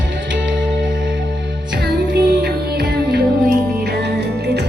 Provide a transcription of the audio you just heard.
চাঁদের আলোয় রাত।